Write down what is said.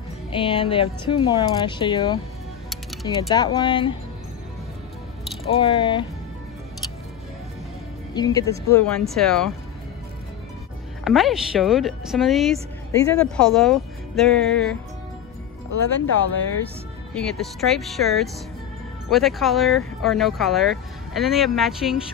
And they have two more I want to show you. You can get that one, or you can get this blue one too. I might have showed some of these. These are the polo. They're $11. You can get the striped shirts with a collar or no collar. And then they have matching